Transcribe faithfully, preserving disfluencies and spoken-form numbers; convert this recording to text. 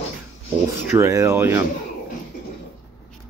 Australian.